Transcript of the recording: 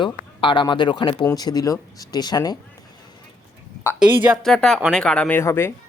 আর আমাদের ওখানে পৌঁছে দিল স্টেশনে। এই যাত্রাটা অনেক আরামের হবে।